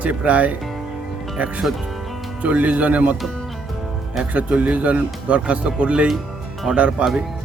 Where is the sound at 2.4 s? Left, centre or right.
Right.